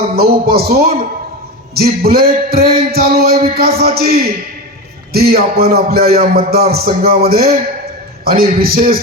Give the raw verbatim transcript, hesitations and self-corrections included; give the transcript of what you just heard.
नऊ पासून जी bullet train चालू आहे विकासाची, ती आपण आपल्या या मतदारसंघामध्ये आणि विशेष.